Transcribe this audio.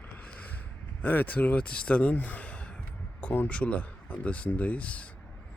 Evet, Hırvatistan'ın Korčula adasındayız.